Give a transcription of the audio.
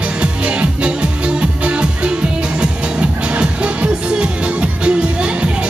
Yen demen rabine putusin kulane.